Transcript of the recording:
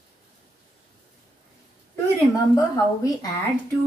Do you remember how we add two